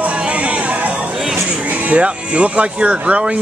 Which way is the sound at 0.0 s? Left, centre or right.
Right.